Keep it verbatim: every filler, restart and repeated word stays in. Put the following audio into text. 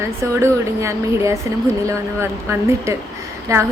മനസ്സോടുകൂടി ഞാൻ മീഡിയാസിന് മുന്നിൽ വന്ന് വന്നിട്ട് രാഹുൽ.